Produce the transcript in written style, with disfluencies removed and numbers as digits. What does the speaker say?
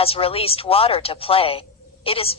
Has released water to play. It is.